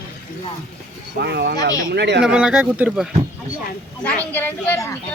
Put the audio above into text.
வாங்க வாங்க, அப்படியே முன்னாடி வாங்க. இந்த அக்கா குத்துருப்பா. இங்க ரெண்டு பேரும்.